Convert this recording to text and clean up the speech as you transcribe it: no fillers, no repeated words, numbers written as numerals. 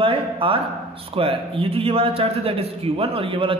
By R square. ये जो ये वाला चार्ज है that is Q1 और ये वाला।